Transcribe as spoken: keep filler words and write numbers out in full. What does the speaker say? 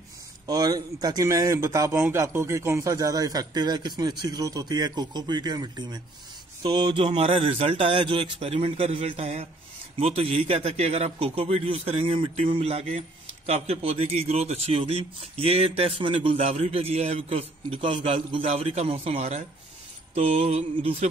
और ताकि मैं बता पाऊँ कि आपको कि कौन सा ज़्यादा इफेक्टिव है, किसमें अच्छी ग्रोथ होती है, कोकोपीट या मिट्टी में। तो जो हमारा रिजल्ट आया, जो एक्सपेरिमेंट का रिजल्ट आया, वो तो यही कहता है कि अगर आप कोकोपीट यूज करेंगे मिट्टी में मिला के तो आपके पौधे की ग्रोथ अच्छी होगी। ये टेस्ट मैंने गुलदावरी पे किया है because because गुलदावरी का मौसम आ रहा है, तो दूसरे।